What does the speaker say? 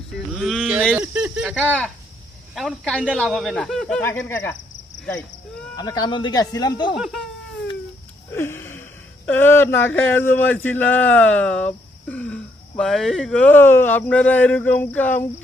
কাকা, এখন কান্দে লাভ হবে না, তা থাকেন কাকা, যাই। আমরা কান্দন দিকে আসছিলাম তো। না খাইয়া জমাইছিলাম ভাই গো, আপনারা এরকম কাম।